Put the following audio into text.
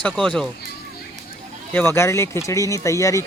શકો છો કે વઘારેલી ખીચડીની તૈયારી.